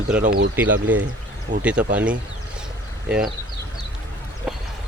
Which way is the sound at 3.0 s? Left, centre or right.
Centre.